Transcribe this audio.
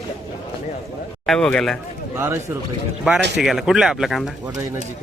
काय भाव गेला? 1200 रुपये. 1200 गेला. कुठला आहे आपला कांदा? वडाई नजीक.